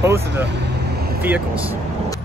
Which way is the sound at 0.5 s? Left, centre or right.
Right.